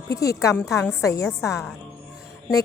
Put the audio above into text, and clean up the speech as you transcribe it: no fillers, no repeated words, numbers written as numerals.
พิธีกรรมทางไสยศาสตร์ ใน